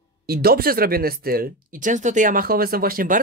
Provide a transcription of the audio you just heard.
I dobrze zrobiony styl, i często te yamahowe są właśnie bardzo